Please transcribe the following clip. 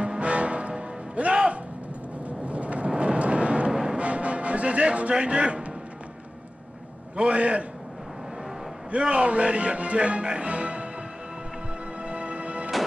Enough! This is it, stranger. Go ahead. You're already a dead man.